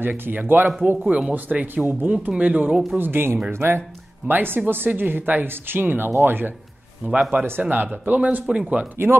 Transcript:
Aqui. Agora há pouco eu mostrei que o Ubuntu melhorou para os gamers, né? Mas se você digitar Steam na loja, não vai aparecer nada, pelo menos por enquanto. E no